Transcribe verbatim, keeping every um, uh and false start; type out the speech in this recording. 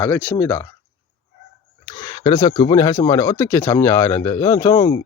약을 칩니다. 그래서 그분이 하신 말이 어떻게 잡냐 이러는데, 저는.